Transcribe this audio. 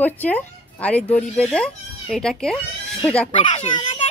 করছে আর এই দড়ি বেঁধে এটাকে সোজা করছে।